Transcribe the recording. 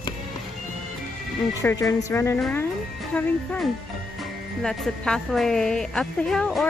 And children's running around, having fun. That's a pathway up the hill or